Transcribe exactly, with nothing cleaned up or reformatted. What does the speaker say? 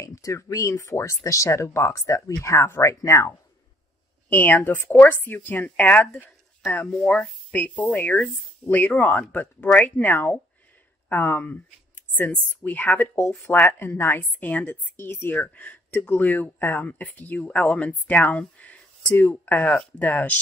To reinforce the shadow box that we have right now. And of course you can add uh, more paper layers later on, but right now, um, since we have it all flat and nice and it's easier to glue um, a few elements down to uh, the